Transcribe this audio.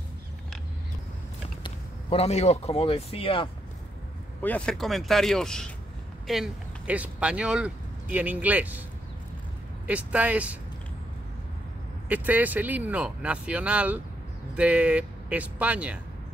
Bueno, amigos, como decía, voy a hacer comentarios en español y en inglés. Este es el himno nacional de España.